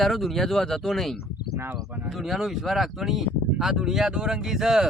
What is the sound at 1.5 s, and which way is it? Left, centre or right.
Speech, right.